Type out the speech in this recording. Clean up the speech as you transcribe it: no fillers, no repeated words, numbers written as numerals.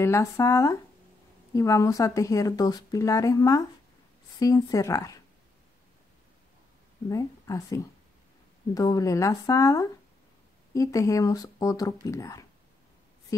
Lazada y vamos a tejer dos pilares más sin cerrar. ¿Ve? Así. Doble lazada y tejemos otro pilar.